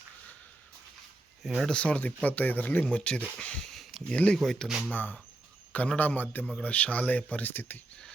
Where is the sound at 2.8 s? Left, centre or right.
Left.